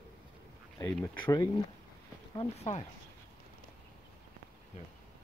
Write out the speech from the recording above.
A matrine and fire. Yeah.